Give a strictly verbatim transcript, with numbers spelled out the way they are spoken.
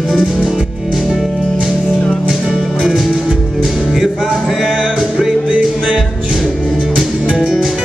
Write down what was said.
If I had a great big mansion.